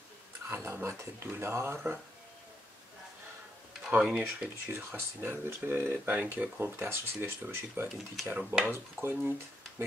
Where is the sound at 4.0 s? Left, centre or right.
Centre.